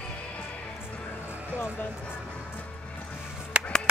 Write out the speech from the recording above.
Go on, Ben.